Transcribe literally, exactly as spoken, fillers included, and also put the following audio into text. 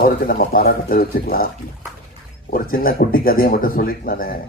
அவருக்கு நம்ம பாராட்டு தெரிவிச்சுக்கலாம். ஒரு சின்ன குட்டி கதையை மட்டும் சொல்லிட்டு நான்.